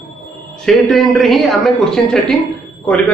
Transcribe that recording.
ସେଇ ଟ୍ରେଣ୍ଡରେ ହିଁ ଆମେ କୋଶ୍ଚିନ୍ ସେଟିଂ କରିବା।